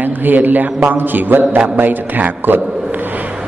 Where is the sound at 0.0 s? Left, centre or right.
Right.